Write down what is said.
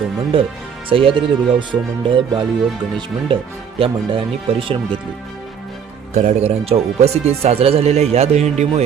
मंडळ, सह्याद्री दुर्गा उत्सव मंडळ, बालयुवक गणेश मंडळ या मंडळांनी परिश्रम घेतले. कराडकरांच्या उपस्थितीत साजरा झालेल्या या दहीहंडीमुळे.